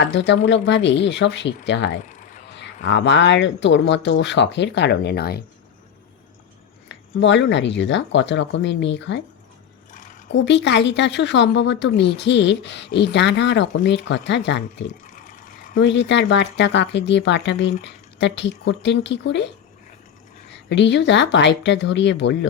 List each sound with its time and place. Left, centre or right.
0.1 s speech: left
2.0 s a sound: left
2.8 s speech: left
6.8 s speech: left
9.9 s a sound: left
10.3 s speech: left
15.0 s sewing machine: left
15.8 s speech: left
20.7 s speech: left